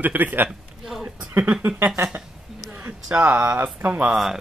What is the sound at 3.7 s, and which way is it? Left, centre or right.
Speech, right.